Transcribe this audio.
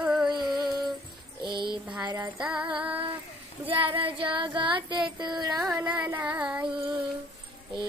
ଏଇ ଭାରତ ଯାର ଜଗତେ ତୁଳନା ନାହିଁ।